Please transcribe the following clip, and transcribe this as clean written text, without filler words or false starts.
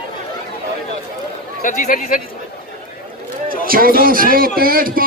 Sir ji, sir ji, sir ji. 1465।